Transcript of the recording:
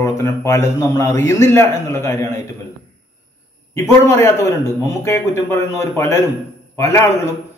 പ്രവർത്തനം പലതും നമ്മൾ അറിയുന്നില്ല എന്നുള്ള കാര്യമാണ് ഏറ്റവും വലുത്. ഇപ്പോഴും അറിയാത്തവരുണ്ട്. മമ്മൂക്കയെ കുറ്റം പറയുന്നവർ പലരും, പല ആളുകളും.